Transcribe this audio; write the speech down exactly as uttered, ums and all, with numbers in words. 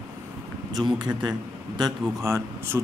जो मुख्यतः दस्त, बुखार।